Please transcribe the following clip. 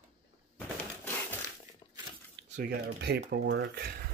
So we got our paperwork.